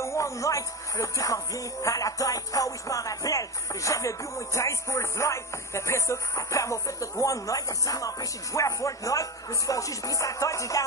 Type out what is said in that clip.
One night, là tout m'en revient à la tête, ah oui, je m'en rappelle. J'avais bu au moins 13 Coors Light. Après ça, après avoir fait notre one night, elle essayé de m'empêcher de jouer à Fortnite. Je me suis fâché, j'ai pris sa tête, j'ai